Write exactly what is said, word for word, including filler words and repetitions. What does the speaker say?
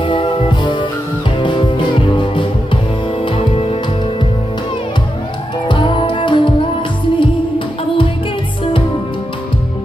Forever lost in the heat of a wicked storm.